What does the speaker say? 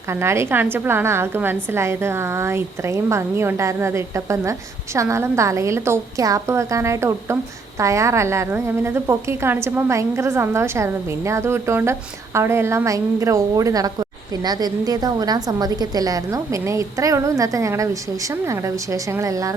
കണ്ണാടി കാണിച്ചപ്പോഴാണ് ആൾക്ക് മനസ്സിലായത്, ആ ഇത്രയും ഭംഗിയുണ്ടായിരുന്നു അത് ഇട്ടപ്പെന്ന്. പക്ഷെ എന്നാലും തലയിൽ ക്യാപ്പ് വെക്കാനായിട്ട് ഒട്ടും തയ്യാറല്ലായിരുന്നു. ഞാൻ പിന്നെ അത് പൊക്കി കാണിച്ചപ്പം ഭയങ്കര സന്തോഷമായിരുന്നു. പിന്നെ അതും ഇട്ടുകൊണ്ട് അവിടെയെല്ലാം ഭയങ്കര ഓടി നടക്കും. പിന്നെ അത് എന്ത് ചെയ്താൽ ഊരാൻ സമ്മതിക്കത്തില്ലായിരുന്നു. പിന്നെ ഇത്രയേ ഉള്ളൂ ഇന്നത്തെ ഞങ്ങളുടെ വിശേഷം. ഞങ്ങളുടെ വിശേഷങ്ങൾ എല്ലാവർക്കും.